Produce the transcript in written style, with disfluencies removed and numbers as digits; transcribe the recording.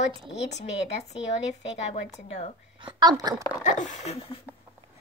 Don't eat me. That's the only thing I want to know.